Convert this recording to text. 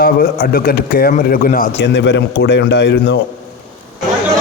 Advocate KM Raghunath എന്നിവരും കൂടെയുണ്ടായിരുന്നു.